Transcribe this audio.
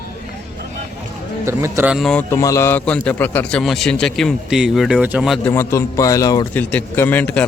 तर मित्रांनो, तुम्हाला कोणत्या प्रकारच्या मशीनच्या किमती व्हिडिओच्या माध्यमातून पाहायला आवडतील ते कमेंट करा.